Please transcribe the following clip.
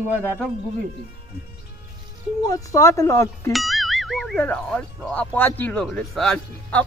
हुआ था तो वो बेटी। वो 7 लाख की। वो मेरा अपाची लो ले सास।